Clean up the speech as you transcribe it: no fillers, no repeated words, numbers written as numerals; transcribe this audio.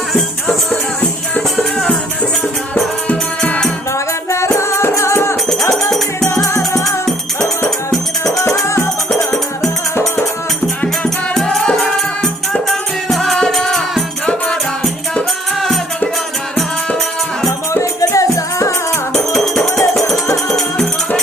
నాగన్నరారా, Namo Venkatesha, Namo Tirumalesha.